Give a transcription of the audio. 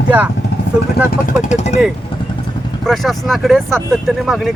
त्या संविधानात्मक पद्धतीने प्रशासनाकडे सातत्याने मागणी.